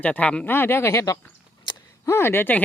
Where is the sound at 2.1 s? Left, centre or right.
Left.